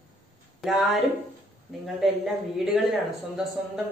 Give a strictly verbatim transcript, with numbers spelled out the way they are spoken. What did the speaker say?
എല്ലാവരും നിങ്ങളുടെ എല്ലാ വീടുകളിലാണ്, സ്വന്തം സ്വന്തം.